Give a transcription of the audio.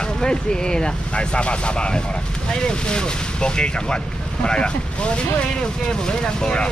我买一个啦。来300 300来，好来。啊，彼个有加无？无加仝款，来啦。无，你买彼个有加无？彼人无啦。